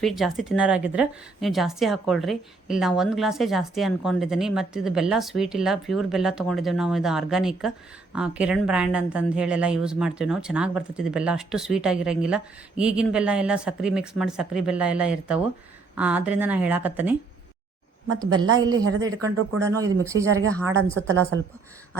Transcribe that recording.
Sweet ಜಾಸ್ತಿ ತಿನ್ನೋರಾಗಿದ್ರೆ ನೀವು ಜಾಸ್ತಿ ಹಾಕ್ಕೊಳ್ರಿ. ಇಲ್ಲಿ ನಾವು ಒಂದು ಗ್ಲಾಸೇ ಜಾಸ್ತಿ ಅಂದ್ಕೊಂಡಿದ್ದೀನಿ. ಮತ್ತು ಇದು ಬೆಲ್ಲ ಸ್ವೀಟ್ ಇಲ್ಲ, ಪ್ಯೂರ್ ಬೆಲ್ಲ ತೊಗೊಂಡಿದ್ದೇವೆ ನಾವು. ಇದು ಆರ್ಗಾನಿಕ್ ಕಿರಣ್ ಬ್ರ್ಯಾಂಡ್ ಅಂತಂದು ಹೇಳೆಲ್ಲ ಯೂಸ್ ಮಾಡ್ತೀವಿ ನಾವು. ಚೆನ್ನಾಗಿ ಬರ್ತೈತಿ ಇದು ಬೆಲ್ಲ, ಅಷ್ಟು ಸ್ವೀಟ್ ಆಗಿರಂಗಿಲ್ಲ. ಈಗಿನ ಬೆಲ್ಲ ಎಲ್ಲ ಸಕ್ಕರೆ ಮಿಕ್ಸ್ ಮಾಡಿ ಸಕ್ಕರೆ ಬೆಲ್ಲ ಎಲ್ಲ ಇರ್ತಾವೆ. ಆದ್ದರಿಂದ ನಾನು ಹೇಳಾಕತ್ತೀನಿ. ಮತ್ತು ಬೆಲ್ಲ ಇಲ್ಲಿ ಹೆರೆದು ಇಟ್ಕೊಂಡ್ರು ಕೂಡ ಇದು ಮಿಕ್ಸಿ ಜಾರಿಗೆ ಹಾಡು ಅನ್ಸುತ್ತಲ್ಲ ಸ್ವಲ್ಪ.